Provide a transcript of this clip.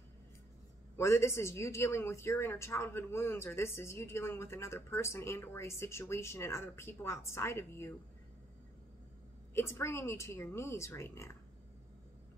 Whether this is you dealing with your inner childhood wounds or this is you dealing with another person and or a situation and other people outside of you, it's bringing you to your knees right now.